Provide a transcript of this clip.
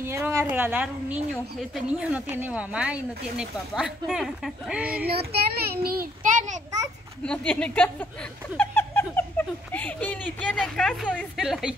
Vinieron a regalar un niño. Este niño no tiene mamá y no tiene papá. Y no tiene ni tiene casa. No tiene casa. Y ni tiene casa, dice la.